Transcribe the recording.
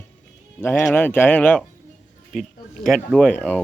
จะแห้งแล้ว จะแห้งแล้ว ปิดแก๊สด้วย เอา